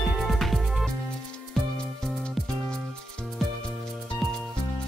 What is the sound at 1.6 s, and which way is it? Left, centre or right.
Music, centre.